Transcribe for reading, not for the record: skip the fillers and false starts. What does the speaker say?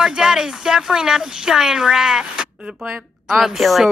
Our dad is definitely not a giant rat. Is it playing? I'm so